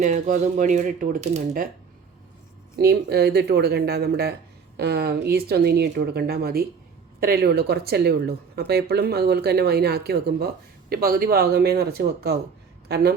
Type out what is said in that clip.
ഗോതമ്പ് പൊടിയോടെ ഇട്ട് കൊടുക്കുന്നുണ്ട്. ഇനിയും ഇതിട്ട് കൊടുക്കണ്ട, നമ്മുടെ ഈസ്റ്റ് ഒന്നും ഇനി ഇട്ട് കൊടുക്കണ്ട, മതി. ഇത്രയല്ലേ ഉള്ളൂ, കുറച്ചല്ലേ ഉള്ളൂ. അപ്പോൾ എപ്പോഴും അതുപോലെ തന്നെ വൈനാക്കി വെക്കുമ്പോൾ ഒരു പകുതി ഭാഗമേ നിറച്ച് വെക്കാവൂ. കാരണം.